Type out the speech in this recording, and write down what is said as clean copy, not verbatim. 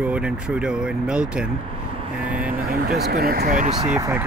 Road in Trudeau in Milton, and I'm just going to try to see if I